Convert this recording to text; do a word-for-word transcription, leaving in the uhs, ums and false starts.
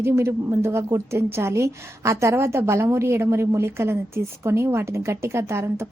ఇది మీరు ముందుగా గుర్తించాలి. ఆ తర్వాత బలమురి ఎడమురి మూలికలను తీసుకొని వాటిని గట్టిగా దారంతో.